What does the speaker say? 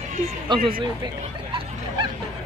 Oh, those are your pants.